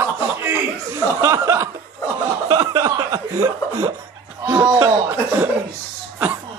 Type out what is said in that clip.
Jeez. Oh, jeez.